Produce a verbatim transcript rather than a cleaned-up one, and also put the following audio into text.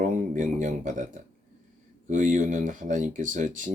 명령받았다. 그 이유는 하나님께서